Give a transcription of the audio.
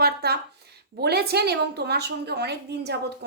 বার্তা বলেছেন এবং তোমার সঙ্গে অনেক দিন যাবৎ।